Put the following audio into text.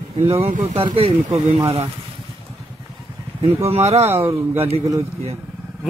इन लोगों को उतार के इनको भी मारा, इनको मारा और गाली गलौज किया।